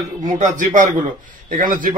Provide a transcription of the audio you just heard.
মোটা জিপার গুলো, এখানে জিপার।